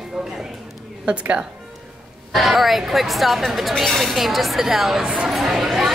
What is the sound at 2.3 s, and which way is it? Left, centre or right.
Speech, centre.